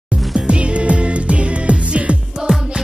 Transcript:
दिल दिल से।